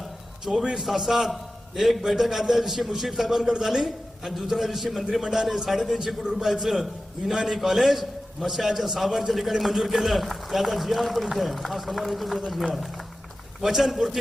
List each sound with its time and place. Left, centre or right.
0.6 s a man's voice: right
0.9 s a man's voice: centre
13.6 s a man's voice: centre